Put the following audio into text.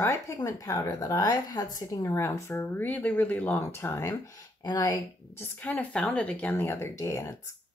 Dry pigment powder that I've had sitting around for a really, really long time, and I just kind of found it again the other day, and it's